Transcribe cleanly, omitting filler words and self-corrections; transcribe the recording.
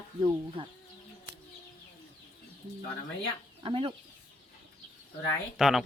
อยู่ค่ะ ตอนเอาไหมเนี่ย เอาไหมลูก ตัวใด ตอนเอา